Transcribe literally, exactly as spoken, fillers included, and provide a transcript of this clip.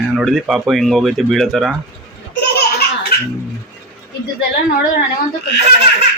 ನೋಡಿದ್ವಿ ಪಾಪ ಹೆಂಗ್ ಹೋಗೈತೆ ಬೀಳೋ ಥರ. ಇದ್ದದೆಲ್ಲ ನೋಡಿದ್ರೆ ನನಗಂತೂ ತುಂಬಾ ಭಯ ಆಗುತ್ತೆ.